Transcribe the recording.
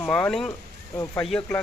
Morning 5 o'clock.